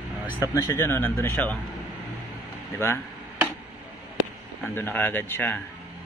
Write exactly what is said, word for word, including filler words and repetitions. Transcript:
Oh, stop na siya dyan, oh. Nandun na siya, oh. Diba? Nandun na kaagad siya.